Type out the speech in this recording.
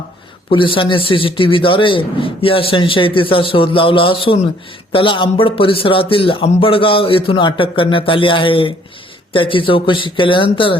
पोलिसांनी CCTVद्वारे या संशयिताचा शोध लावला असून त्याला अंबड परिसरातील अंबडगाव येथून अटक करण्यात आली आहे. त्याची चौकशी केल्यानंतर.